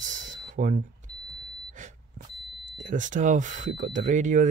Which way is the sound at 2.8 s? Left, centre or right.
Right.